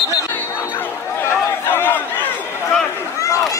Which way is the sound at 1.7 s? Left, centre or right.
Left.